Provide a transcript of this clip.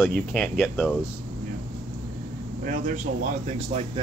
You can't get those. Yeah. Well, there's a lot of things like that.